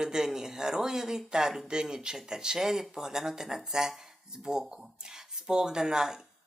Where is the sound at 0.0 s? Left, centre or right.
Centre.